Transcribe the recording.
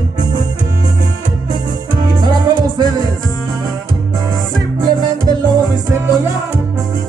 Y para todos ustedes, simplemente el Lobo Mixteco ya.